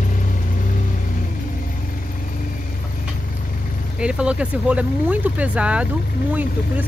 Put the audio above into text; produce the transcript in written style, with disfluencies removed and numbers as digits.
Ele falou que esse rolo é muito pesado, muito, por isso